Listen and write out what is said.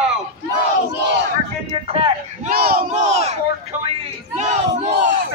No more. Virginia Tech. No more. Fort Killeen. No more.